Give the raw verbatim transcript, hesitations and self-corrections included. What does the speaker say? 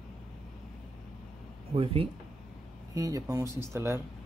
U E F I y ya podemos instalar.